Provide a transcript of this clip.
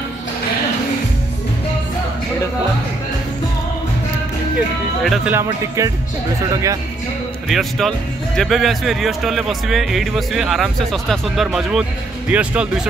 ଏଇଟା ଥିଲା ଆମ ଟିକେଟ୍, 200 ଟଙ୍କିଆ ରିୟର ଷ୍ଟଲ୍। ଯେବେ ବି ଆସିବେ, ରିୟର ଷ୍ଟଲ୍ରେ ବସିବେ, ଏଇଠି ବସିବେ ଆରାମସେ, ଶସ୍ତା, ସୁନ୍ଦର, ମଜବୁତ ରିୟର ଷ୍ଟଲ୍ 200।